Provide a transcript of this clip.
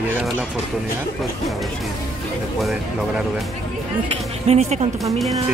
Llega a dar la oportunidad, pues a ver si se puede lograr ver. ¿Viniste con tu familia nada?